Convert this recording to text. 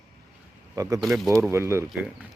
பக்கத்துலேயே போர் வெல் இருக்குது.